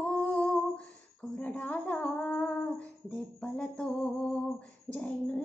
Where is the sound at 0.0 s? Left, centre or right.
Centre.